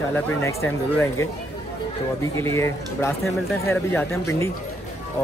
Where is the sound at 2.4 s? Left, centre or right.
Centre.